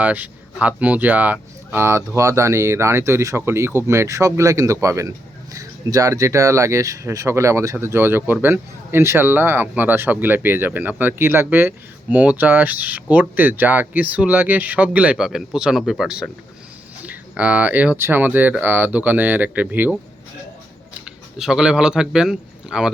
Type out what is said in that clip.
হাত মোজা, ধোয়াদানি, রানী তৈরি সকল ইকুইপমেন্ট সবগুলা কিন্তু পাবেন। যার যেটা লাগে সকলে আমাদের সাথে যোগাযোগ করবেন, ইনশাল্লাহ আপনারা সবগুলাই পেয়ে যাবেন। আপনার কি লাগবে, মৌ চাষ করতে যা কিছু লাগে সবগুলাই পাবেন 95%। এ হচ্ছে আমাদের দোকানের একটা ভিউ। সকলে ভালো থাকবেন। আমাদের।